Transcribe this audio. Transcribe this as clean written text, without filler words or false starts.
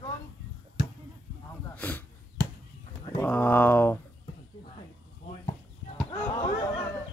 Wow.